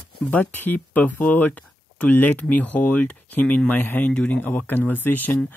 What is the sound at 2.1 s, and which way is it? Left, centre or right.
Speech, left.